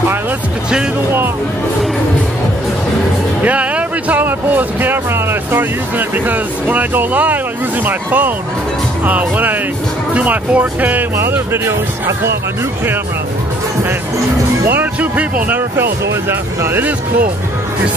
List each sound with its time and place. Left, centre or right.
3.4 s speech: centre
11.1 s speech: right
14.7 s speech: right
15.7 s speech: right